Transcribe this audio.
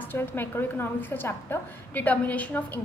12th micro economics का chapter determination of.